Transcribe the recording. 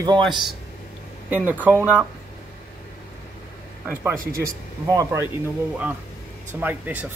Device in the corner, and it's basically just vibrating the water to make this a